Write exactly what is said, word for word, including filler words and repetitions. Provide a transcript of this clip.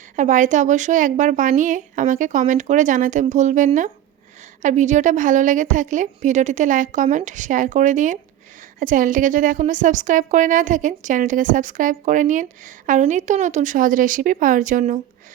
আর বাড়িতে অবশ্যই একবার বানিয়ে আমাকে কমেন্ট করে জানাতে ভুলবেন না। আর ভিডিওটা ভালো লেগে থাকলে ভিডিওটিতে like, comment, share করে দিন। আর চ্যানেলটিকে যদি এখনও সাবস্ক্রাইব করে না থাকেন, চ্যানেলটিকে সাবস্ক্রাইব করে নিন আরও নিত্য নতুন সহজ রেসিপি পাওয়ার জন্য।